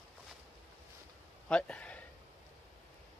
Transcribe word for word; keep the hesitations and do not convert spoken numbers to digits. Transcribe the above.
はい。